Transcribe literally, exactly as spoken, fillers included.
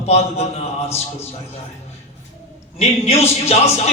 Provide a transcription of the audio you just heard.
ತಪ್ಪಾದದನ್ನ ಆರಿಸ್ಕೊಳ್ತಾ ಇದ್ದಾರೆ. ನಿನ್ ನ್ಯೂಸ್ ಜಾಸ್ತಿ.